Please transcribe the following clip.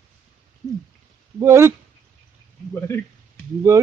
Balik. Balik. Balik.